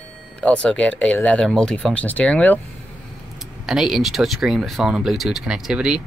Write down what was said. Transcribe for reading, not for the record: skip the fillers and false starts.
You also get a leather multifunction steering wheel, an 8-inch touchscreen with phone and Bluetooth connectivity.